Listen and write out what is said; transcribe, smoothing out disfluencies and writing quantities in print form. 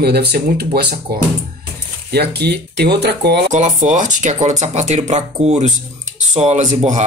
Meu, deve ser muito boa essa cola. E aqui tem outra cola, cola forte, que é a cola de sapateiro para couros, solas e borrachas.